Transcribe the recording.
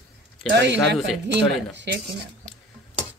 કે ખાલી કાજુ છે? ઘીમાં શેકી નાખો.